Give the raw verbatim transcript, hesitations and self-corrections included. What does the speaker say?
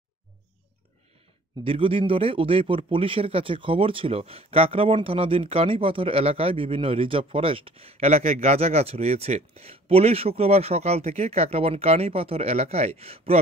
দীর্ঘদিন ধরে উদয়পুর পুলিশের কাছে খবর ছিল, কাকড়াবন থানাধীন কানিপাথর এলাকায় বিভিন্ন রিজার্ভ ফরেস্ট এলাকায় গাঁজা গাছ রয়েছে। পুলিশ শুক্রবার সকাল থেকে কাকড়াবন কানিপাথর এলাকায়।